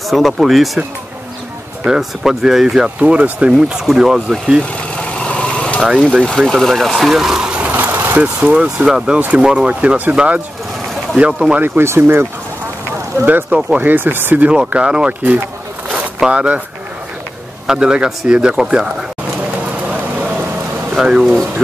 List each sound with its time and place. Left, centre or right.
0.1 s speech: centre
1.9 s speech: centre
4.9 s vehicle: centre
6.2 s speech: centre
11.6 s speech: right
15.9 s vehicle: centre
17.6 s speech: centre
19.9 s a sound: centre
21.2 s speech: centre